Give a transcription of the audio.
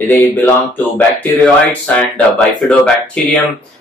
They belong to bacteroids and Bifidobacterium.